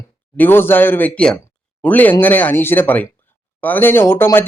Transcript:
Divorce ആയ ഒരു വ്യക്തിയാണ്. പുള്ളി എങ്ങനെ അനീഷിനെ പറയും? പറഞ്ഞു കഴിഞ്ഞാൽ.